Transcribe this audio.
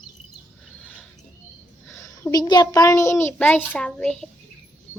બીજા પાણી એની બાઈસ આવે.